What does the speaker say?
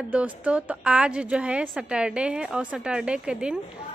दोस्तों, तो आज जो है सैटरडे है और सैटरडे के दिन।